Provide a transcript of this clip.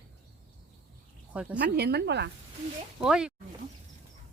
ข่อยก็ มันเห็นมันบ่ล่ะ โอ้ย